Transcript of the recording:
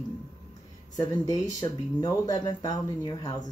7 days shall be no leaven found in your houses.